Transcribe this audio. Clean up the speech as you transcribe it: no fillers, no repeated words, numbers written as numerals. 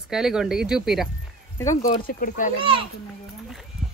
ఇగోండి ఇది చూపిరా, ఇదిగో గోరు చిక్కుడుకాయలు ఎన్ని అవుతున్నాయి చూడండి.